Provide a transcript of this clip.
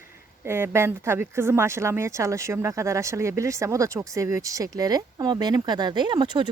Ben de tabii kızımı aşılamaya çalışıyorum. Ne kadar aşılayabilirsem, o da çok seviyor çiçekleri. Ama benim kadar değil ama çocuk.